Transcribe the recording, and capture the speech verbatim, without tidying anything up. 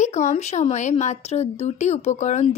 কম সময়ে মাত্র দুটি উপকরণ।